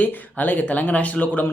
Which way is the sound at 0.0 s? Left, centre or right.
Left.